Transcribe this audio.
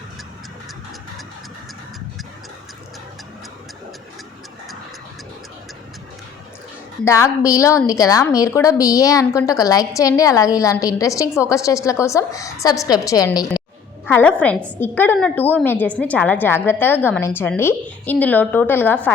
Dog బీలో ఉంది కదా, మీరు కూడా బీఏ అనుకుంటే ఒక లైక్ చేయండి. అలాగే ఇలాంటి ఇంట్రెస్టింగ్ ఫోకస్ టెస్ట్ల కోసం సబ్స్క్రైబ్ చేయండి. హలో ఫ్రెండ్స్, ఇక్కడున్న టూ ఇమేజెస్ని చాలా జాగ్రత్తగా గమనించండి. ఇందులో టోటల్గా